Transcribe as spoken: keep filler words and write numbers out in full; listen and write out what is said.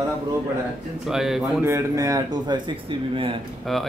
बारह प्रो पड़ा है, तो one two eight में है, to five six G B में है।